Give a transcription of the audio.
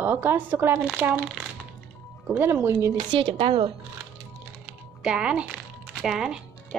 Có sô cô la bên trong. Cũng rất là mùi, nhìn thì siêu chậm tan rồi. Cá này, cá này.